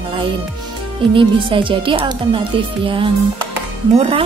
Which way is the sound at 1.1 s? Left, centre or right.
Centre.